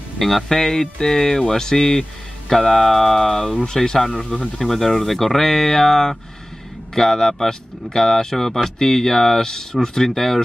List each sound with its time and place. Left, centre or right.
0.2 s speech: centre
0.5 s speech: centre
3.7 s speech: centre
4.6 s speech: centre